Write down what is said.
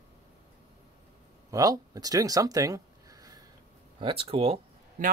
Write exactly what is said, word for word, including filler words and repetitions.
Well, it's doing something. That's cool. Now